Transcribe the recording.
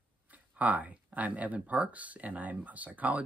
Hi, I'm Evan Parks, and I'm a psychologist.